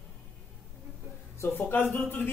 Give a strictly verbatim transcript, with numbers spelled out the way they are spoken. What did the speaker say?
So focus দূরত্ব যদি।